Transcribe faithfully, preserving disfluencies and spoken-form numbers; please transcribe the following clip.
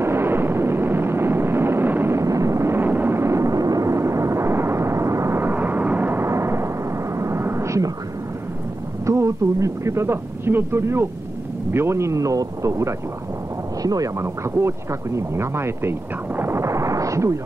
ひなくん、とうとう見つけたな、火の鳥を。病人の夫ウラジは火の山の火口近くに身構えていた。火の山。